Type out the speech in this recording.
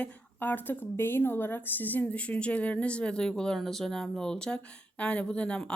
Artık beyin olarak sizin düşünceleriniz ve duygularınız önemli olacak. Yani bu dönem.